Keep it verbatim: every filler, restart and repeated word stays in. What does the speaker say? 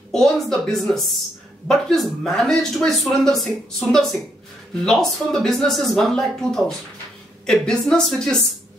Owns the business, but it is managed by Surinder Singh, Sundar Singh. Loss from the business is one lakh two thousand. A business which is